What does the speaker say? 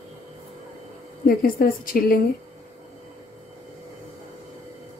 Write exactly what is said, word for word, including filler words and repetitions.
देखिए इस तरह से छील लेंगे।